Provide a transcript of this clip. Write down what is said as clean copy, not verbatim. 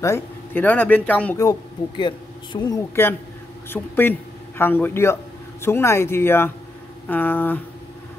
Đấy, thì đó là bên trong một cái hộp phụ kiện súng Huken, súng pin, hàng nội địa. Súng này thì.